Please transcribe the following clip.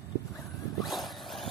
(no speech)